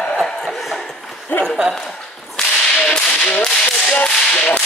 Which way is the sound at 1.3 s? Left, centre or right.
Left.